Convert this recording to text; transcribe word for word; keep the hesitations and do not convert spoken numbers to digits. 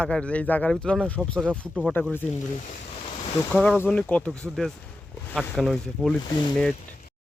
এই জায়গার ভিতরে না সব জায়গায় ফুটো ফাটা করেছে ইন্দুরে। রক্ষা করার জন্য কত কিছু দিয়ে আটকানো হয়েছে, পলিথিন, নেট।